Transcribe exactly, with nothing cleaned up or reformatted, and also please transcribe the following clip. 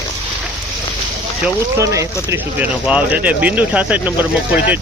ચૌદસો ને એકત્રીસ રૂપિયાનો ભાવ છે. તે બિંદુ છાસઠ નંબર મગફળી છે.